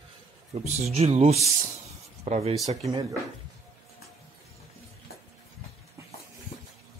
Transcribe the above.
Eu preciso de luz para ver isso aqui melhor.